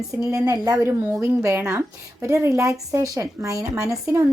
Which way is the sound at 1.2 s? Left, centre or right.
Right.